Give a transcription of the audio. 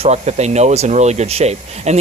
Truck that they know is in really good shape. And the